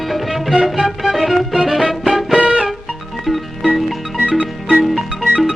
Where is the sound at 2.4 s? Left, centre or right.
Right.